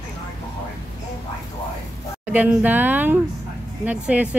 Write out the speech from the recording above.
Magandang nagsese.